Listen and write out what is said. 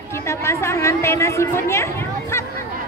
Kita pasang antena siputnya.